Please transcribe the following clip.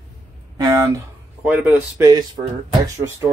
And quite a bit of space for extra storage.